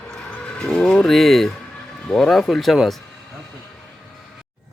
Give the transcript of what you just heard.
ও রে, বড় খলসা মাছ।